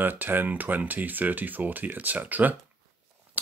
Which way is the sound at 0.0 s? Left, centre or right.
Right.